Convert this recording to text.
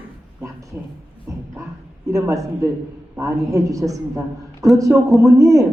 약해 될까? 이런 말씀들 많이 해주셨습니다. 그렇죠, 고모님?